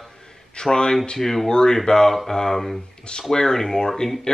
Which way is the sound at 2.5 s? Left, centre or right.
Centre.